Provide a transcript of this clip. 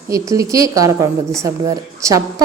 இட்லிக்கு காரக்குழம்பு ஊற்றி சாப்பிடுவார்.